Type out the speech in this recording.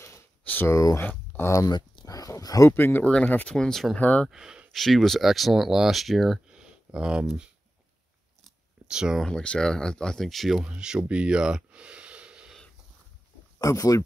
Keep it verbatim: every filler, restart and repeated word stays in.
So I'm hoping that we're gonna have twins from her. She was excellent last year. Um, so like I said, I, I think she'll, she'll be, uh, hopefully